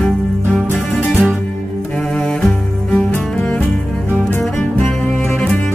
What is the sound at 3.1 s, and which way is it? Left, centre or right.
Music, left.